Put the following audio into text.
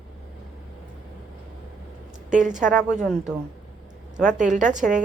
তেল ছাড়া পর্যন্ত। এবার তেলটা ছেড়ে।